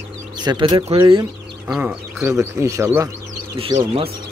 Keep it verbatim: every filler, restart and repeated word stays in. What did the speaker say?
Sepete koyayım. Aha, kırdık inşallah. Bir şey olmaz.